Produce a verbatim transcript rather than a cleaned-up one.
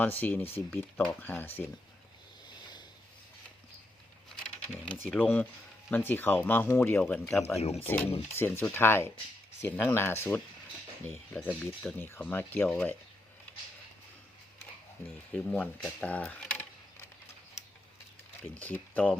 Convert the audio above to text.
อนสี่นี่สิบิดตอกห้าเส้น นี่มันสิลงมันสิเข้ามาหู้เดียวกันกับอันเส้นเส้นสุดท้ายเส้นทั้งหน้าสุด นี่แล้วก็บิดตัวนี้เข้ามาเกี่ยวไว้ นี่คือม้วนกระตา เป็นคลิปต่อ